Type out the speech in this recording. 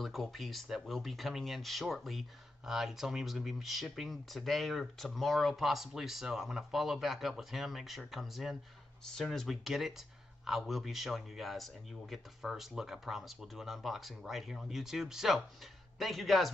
Really cool piece that will be coming in shortly. He told me he was going to be shipping today or tomorrow possibly, so I'm going to follow back up with him, make sure it comes in. As soon as we get it, I will be showing you guys, and you will get the first look. I promise. We'll do an unboxing right here on YouTube. So thank you guys.